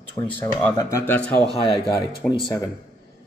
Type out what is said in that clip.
27. Oh, that's how high I got it. 27.